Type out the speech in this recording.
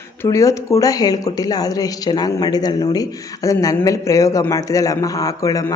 ತುಳಿಯೋದು ಕೂಡ ಹೇಳ್ಕೊಟ್ಟಿಲ್ಲ, ಆದರೆ ಎಷ್ಟು ಚೆನ್ನಾಗಿ ಮಾಡಿದಾಳೆ ನೋಡಿ. ಅದನ್ನು ನನ್ನ ಮೇಲೆ ಪ್ರಯೋಗ ಮಾಡ್ತಿದ್ದಾಳೆ, ಅಮ್ಮ ಹಾಕೊಳ್ಳಮ್ಮ.